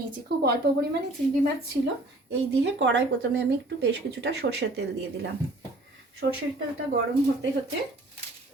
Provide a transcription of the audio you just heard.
নিয়েছি। খুব অল্প পরিমাণে চিংড়ি মাছ ছিল। এই দিয়ে কড়াই প্রথমে আমি একটু বেশ কিছুটা সর্ষের তেল দিয়ে দিলাম। সর্ষের তেলটা গরম হতে হতে